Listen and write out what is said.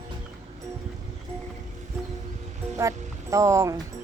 วัดตอง